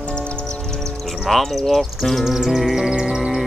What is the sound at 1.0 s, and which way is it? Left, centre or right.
Speech, centre.